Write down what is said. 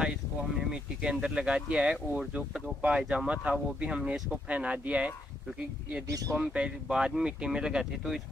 इसको हमने मिट्टी के अंदर लगा दिया है और जो पायजामा था वो भी हमने इसको पहना दिया है, क्योंकि यदि इसको हम पहले बाद में मिट्टी में लगाते तो।